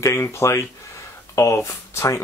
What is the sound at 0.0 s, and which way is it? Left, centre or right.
Speech, left.